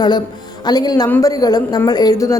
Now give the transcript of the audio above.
അല്ലെങ്കിൽ നമ്പറുകളും നമ്മൾ എഴുതുന്ന.